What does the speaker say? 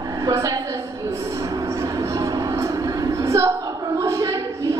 Processes used. So for promotion, we